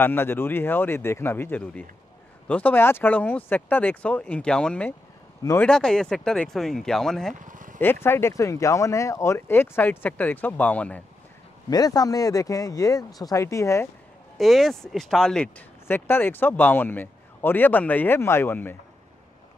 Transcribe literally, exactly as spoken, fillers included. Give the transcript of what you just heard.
जानना ज़रूरी है और ये देखना भी ज़रूरी है। दोस्तों मैं आज खड़ा हूँ सेक्टर एक सौ इक्यावन में। नोएडा का ये सेक्टर एक सौ इक्यावन है, एक साइड एक सौ इक्यावन है और एक साइड सेक्टर एक सौ बावन है। मेरे सामने ये देखें, ये सोसाइटी है S starlit sector एक सौ बावन में और ये बन रही है माई वन में।